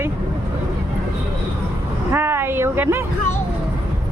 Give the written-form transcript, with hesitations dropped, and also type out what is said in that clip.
હાય, એવું કે ને.